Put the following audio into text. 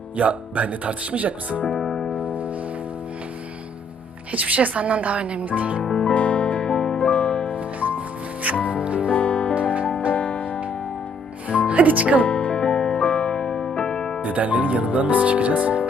Ya benle tartışmayacak mısın? Hiçbir şey senden daha önemli değil. Hadi çıkalım. Dedenlerin yanından nasıl çıkacağız?